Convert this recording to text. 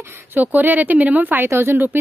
So courier అయితే minimum 5,000 rupees.